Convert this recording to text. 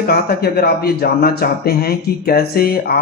कहा था कि अगर आप ये जानना चाहते हैं कि कैसे आप